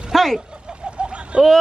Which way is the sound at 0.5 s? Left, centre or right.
Right.